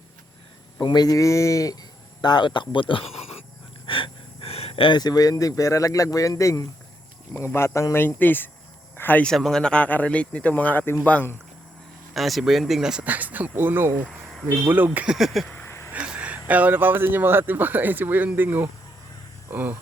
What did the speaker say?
Pag may tao, takbo to. Eh, si Boyonding, pera laglag Boyonding. Mga batang 90s. Hi sa mga nakaka-relate nito, mga katimbang. Ah, si Boyonding nasa taas ng puno, oh. May bulog. Ay, kung napapansin niyo mga katimbang, ay si Boyonding, oh. Oh.